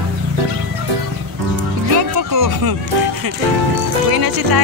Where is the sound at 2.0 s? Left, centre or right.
Right.